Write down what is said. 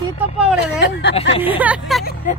Pobre de él.